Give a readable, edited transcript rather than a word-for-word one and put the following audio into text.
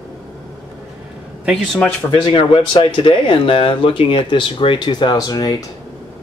Thank you so much for visiting our website today and looking at this great 2008.